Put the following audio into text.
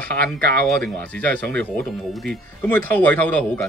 慳膠啊，定還是真係想你可動好啲？咁佢偷位偷得好緊。